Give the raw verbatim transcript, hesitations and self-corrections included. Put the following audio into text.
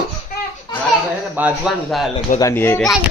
મારે ભાઈ છે ને બાંધવાનું થાય લગભગ આની હારે.